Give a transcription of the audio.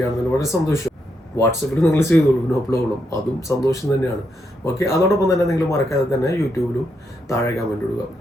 വളരെ സന്തോഷം. വാട്സപ്പിൽ നിങ്ങൾ ചെയ്തോളൂ, നോ പ്രോബ്ലം, അതും സന്തോഷം തന്നെയാണ്. ഓക്കെ, അതോടൊപ്പം തന്നെ നിങ്ങൾ മറക്കാതെ തന്നെ യൂട്യൂബിലും താഴെ കമൻറ്റ് ഇടുക.